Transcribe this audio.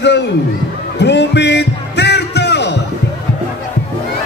Bumi Tirto.